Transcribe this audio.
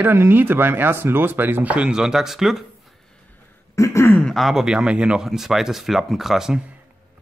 Eine Niete beim ersten Los bei diesem schönen Sonntagsglück. Aber wir haben ja hier noch ein zweites Flappenkrassen.